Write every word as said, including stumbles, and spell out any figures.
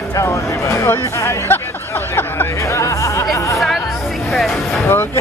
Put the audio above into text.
Tell anybody. Oh, you can't tell anybody. It's a silent secret. Okay.